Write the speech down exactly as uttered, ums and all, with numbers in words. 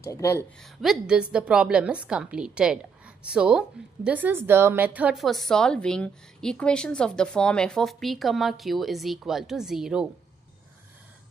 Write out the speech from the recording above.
Integral. With this, the problem is completed. So this is the method for solving equations of the form f of p comma q is equal to zero.